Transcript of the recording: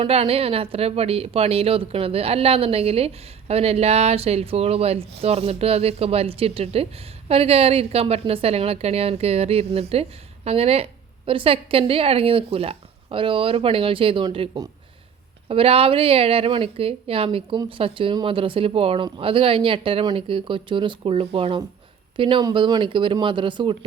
അതുകൊണ്ടാണ് ഞാൻ അത്ര പണിയിൽ ഒതുക്കണത്. അല്ലാന്നുണ്ടെങ്കിൽ അവൻ എല്ലാ ഷെൽഫുകളും തുറന്നിട്ട് അതൊക്കെ വലിച്ചിട്ടിട്ട് അവന് കയറി ഇരിക്കാൻ പറ്റുന്ന സ്ഥലങ്ങളൊക്കെയാണെങ്കിൽ അവൻ കയറി ഇരുന്നിട്ട് അങ്ങനെ ഒരു സെക്കൻഡ് അടങ്ങി നിൽക്കില്ല, ഓരോരോ പണികൾ ചെയ്തുകൊണ്ടിരിക്കും. അപ്പോൾ രാവിലെ 7:30 മണിക്ക് യാമിക്കും സച്ചുവിനും മദ്രസയിൽ പോകണം. അത് കഴിഞ്ഞ് 8:30 മണിക്ക് കൊച്ചൂരും സ്കൂളിൽ പോകണം. പിന്നെ 9 മണിക്ക് ഇവർ മദ്രസ വിട്ട്.